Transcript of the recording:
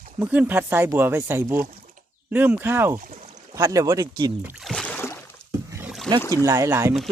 มื้อคืนผัดสายบัวไว้ไสบุ ลืมคาว ผัดแล้วบ่ได้กิน แนวกินหลายๆ มื้อคืน